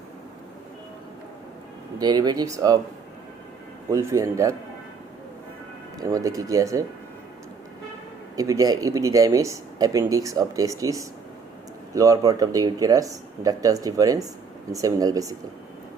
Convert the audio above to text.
Derivatives of Wolffian duct, এর মধ্যে কী কী আছে? Epididymis, appendix of testis, lower part of the uterus, ductus deferens and seminal vesicle.